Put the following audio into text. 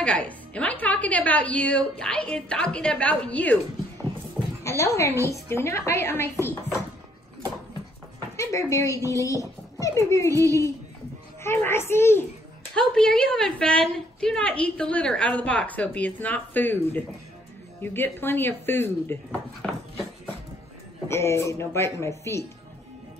Guys, am I talking about you? I is talking about you. Hello, Hermes. Do not bite on my feet. Hi, Burberry Lily. Hi, Burberry Lily. Hi, Rossi. Hopi, are you having fun? Do not eat the litter out of the box, Hopi. It's not food. You get plenty of food. Hey, no biting my feet.